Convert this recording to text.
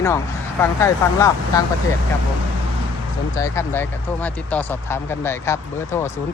น้องฝั่งไทยฝั่งลาวต่างประเทศครับผม สนใจขั้นใดก็โทรมาติดต่อสอบถามกันได้ครับ เบอร์โทร